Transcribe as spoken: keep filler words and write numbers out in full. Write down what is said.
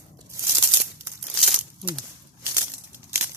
Hmm.